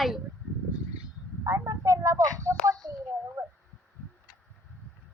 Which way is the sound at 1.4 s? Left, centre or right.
Right.